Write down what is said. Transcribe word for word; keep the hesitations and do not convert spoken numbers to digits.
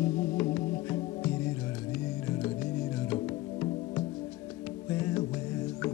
Well, well.